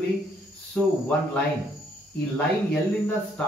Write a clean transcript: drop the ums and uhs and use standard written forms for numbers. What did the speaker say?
So one line, ಈ line ಎಲ್ಲಿಂದ start.